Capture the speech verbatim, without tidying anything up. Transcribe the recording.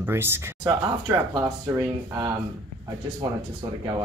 Brisk. So after our plastering, um, I just wanted to sort of go